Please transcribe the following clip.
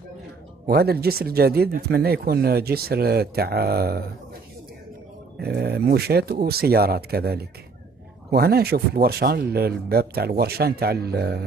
وهذا الجسر الجديد نتمنى يكون جسر تاع مشاة وسيارات كذلك. وهنا نشوف الورشة، الباب تاع الورشة نتاع.